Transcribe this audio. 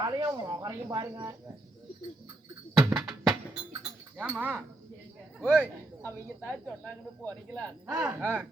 ஆளையும் முகரையும் பாருங்க. ஏமா ஓய், அவங்க தான் சொன்னாங்கன்னு போறீங்களா? ஆ.